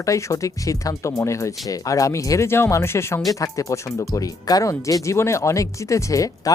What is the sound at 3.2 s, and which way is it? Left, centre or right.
Speech, left.